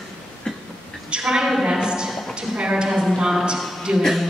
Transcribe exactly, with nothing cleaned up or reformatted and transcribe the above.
Try your best to prioritize not doing.